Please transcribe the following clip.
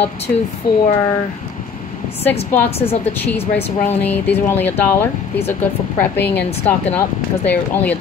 Up 2, 4, 6 boxes of the cheese Rice-A-Roni. These are only $1. These are good for prepping and stocking up because they're only